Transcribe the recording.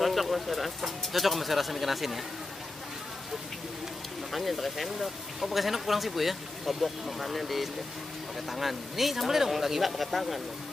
Cocok sama sayur asem. Cocok sama sayur asem ikan asin ya. Makannya pakai sendok. Oh, pakai sendok kurang sih, Bu ya? Kobok makannya di ini. Pakai tangan. Ini sambalnya dong lagi. Enggak, pakai tangan.